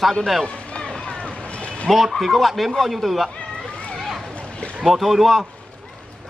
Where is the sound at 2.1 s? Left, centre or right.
Centre.